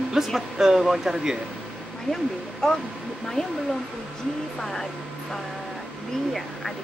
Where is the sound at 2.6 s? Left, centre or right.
Centre.